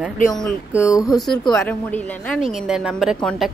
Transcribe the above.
அப்படி உங்களுக்கு ஹொசூருக்கு வர முடியலன்னா நீங்கள் இந்த நம்பரை காண்டாக்ட்.